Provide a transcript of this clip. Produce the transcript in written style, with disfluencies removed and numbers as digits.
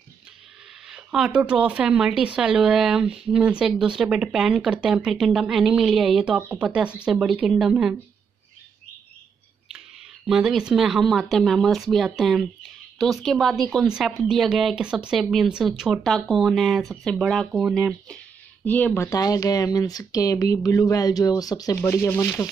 Autotroph है, multi cellular है, means एक दूसरे पे डिपेंड करते हैं। फिर किंगडम एनिमेलिया, ये तो आपको पता है सबसे बड़ी किंगडम है, मतलब इसमें हम आते हैं, मैमल्स भी आते हैं। तो उसके बाद ये कॉन्सेप्ट दिया गया है कि सबसे मीन्स छोटा कौन है, सबसे बड़ा कौन है, ये बताया गया है। मीन्स के भी ब्लू व्हेल जो है वो सबसे बड़ी है, 150।